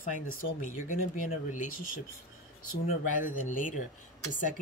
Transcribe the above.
Find the soulmate. You're going to be in a relationship sooner rather than later. The second